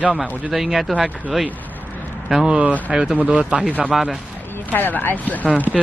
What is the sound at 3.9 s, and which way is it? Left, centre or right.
Speech, centre.